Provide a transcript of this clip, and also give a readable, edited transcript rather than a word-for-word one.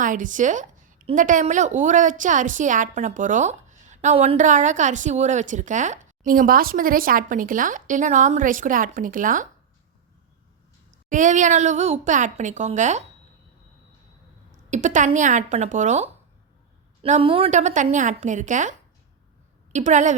ஆயிடுச்சு. இந்த டைமில் ஊற வச்ச அரிசியை ஆட் பண்ண போகிறோம். நான் 1.5 அழாக்கு அரிசி ஊற வச்சுருக்கேன். நீங்கள் பாஸ்மதி ரைஸ் ஆட் பண்ணிக்கலாம், இல்லைன்னா நார்மல் ரைஸ் கூட ஆட் பண்ணிக்கலாம். தேவையான அளவு உப்பு ஆட் பண்ணிக்கோங்க. இப்போ தண்ணி ஆட் பண்ண போகிறோம். நான் 3 டம்ளர் தண்ணி ஆட் பண்ணியிருக்கேன். இப்போ நல்லா